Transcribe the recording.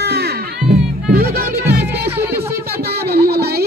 दिगो विकासको सुनिश्चितता भन्नुलाई।